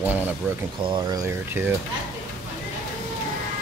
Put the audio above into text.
One on a broken claw earlier too.